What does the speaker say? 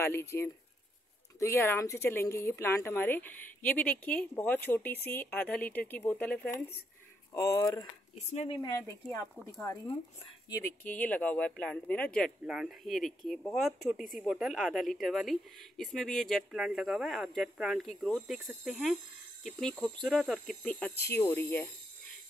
लीजिए, तो ये आराम से चलेंगे ये प्लांट हमारे। ये भी देखिए बहुत छोटी सी आधा लीटर की बोतल है फ्रेंड्स, और इसमें भी मैं देखिए आपको दिखा रही हूँ। ये देखिए ये लगा हुआ है प्लांट मेरा जेट प्लांट। ये देखिए बहुत छोटी सी बोतल आधा लीटर वाली, इसमें भी ये जेट प्लांट लगा हुआ है। आप जेट प्लांट की ग्रोथ देख सकते हैं कितनी खूबसूरत और कितनी अच्छी हो रही है।